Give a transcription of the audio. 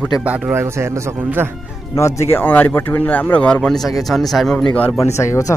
फुटे बाटो रहेको छ, हेर्न सक्नुहुन्छ। नजिकै अगाडिपट्टि पनि राम्रो घर बनिसकेको छ अनि साइडमा पनि घर बनिसकेको छ।